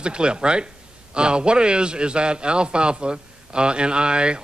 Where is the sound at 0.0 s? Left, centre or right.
Right.